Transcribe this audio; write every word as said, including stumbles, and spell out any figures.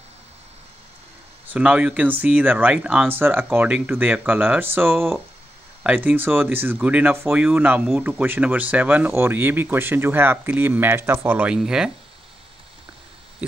So now you can see the right answer according to their color. So I think so this is good enough for you. Now move to question number seven. और ये भी question जो है आपके लिए match the following है।